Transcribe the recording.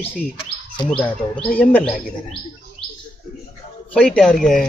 C ಸಮುದಾಯದ ಹುಡುಗ MLA ಆಗಿದ್ದಾನೆ. ಫೈಟ್ ಯಾರಿಗೆ?